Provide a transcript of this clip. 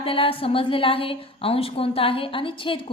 आपल्याला समजलेला आहे अंश कोणता आहे आणि छेद.